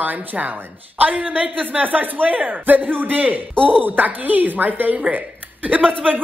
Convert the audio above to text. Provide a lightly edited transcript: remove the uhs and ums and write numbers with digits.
Challenge. I didn't make this mess, I swear. Then who did? Ooh, Takis, my favorite. It must have been